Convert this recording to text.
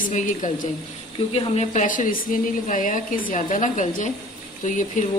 इसमें ये गल जाए, क्योंकि हमने प्रेशर इसलिए नहीं लगाया कि ज़्यादा ना गल जाए तो ये फिर वो।